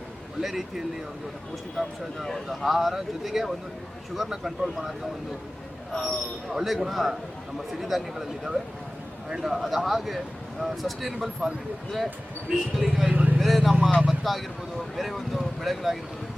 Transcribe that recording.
ಒಳ್ಳೆ ರೀತಿಯಲ್ಲಿ ಅವ್ರಿಗೆ ಒಂದು ಪೌಷ್ಟಿಕಾಂಶದ ಒಂದು ಆಹಾರ ಜೊತೆಗೆ ಒಂದು ಶುಗರ್ನ ಕಂಟ್ರೋಲ್ ಮಾಡೋಂಥ ಒಂದು ಒಳ್ಳೆ ಗುಣ ನಮ್ಮ ಸಿರಿಧಾನ್ಯಗಳಲ್ಲಿದ್ದಾವೆ. ಆ್ಯಂಡ್ ಅದು ಹಾಗೆ ಸಸ್ಟೈನಬಲ್ ಫಾರ್ಮಿಂಗ್ ಅಂದರೆ ಬೇಸಿಕಲಿ ಈಗ ಇವತ್ತು ಬೇರೆ ನಮ್ಮ ಭತ್ತ ಆಗಿರ್ಬೋದು, ಬೇರೆ ಒಂದು ಬೆಳೆಗಳಾಗಿರ್ಬೋದು.